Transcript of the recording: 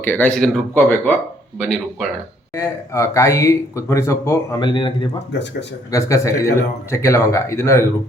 Okay guys, ಇದನ್ನ ರುಬ್ಕೋಬೇಕು. ಬನ್ನಿ ರುಬ್ಕೊಳ್ಳೋಣ. ಕಾಯಿ, ಕೊತ್ತಂಬರಿ ಸೊಪ್ಪು, ಆಮೇಲೆ ಏನು ಹಾಕಿದ್ಯಪ್ಪ? ಗಸಗಸೆ. ಗಸಗಸೆ, ಇದನ್ನ ಚಕ್ಕೆ ಲವಂಗ, ಇದನ್ನ.